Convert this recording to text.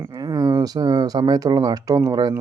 സമയത്തുള്ള നഷ്ടമെന്ന് പറയുന്നത്.